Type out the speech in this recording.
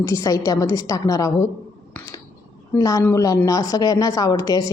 ती साई त्यामध्येच टाकणार आहोत. लहान मुलांना सगळ्यांनाच आवडते असे.